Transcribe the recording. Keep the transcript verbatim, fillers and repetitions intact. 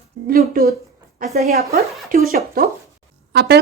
Bluetooth असं हे आपण ठेवू शकतो. आपल्याला.